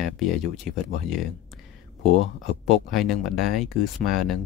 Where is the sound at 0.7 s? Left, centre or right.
Right.